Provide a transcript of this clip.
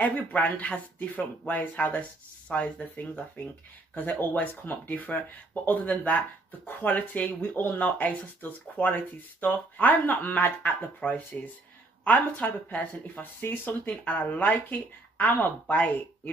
Every brand has different ways how they size the things, I think, because they always come up different. But other than that, the quality, we all know ASOS does quality stuff. I'm not mad at the prices. I'm a type of person, if I see something and I like it, I'ma buy it.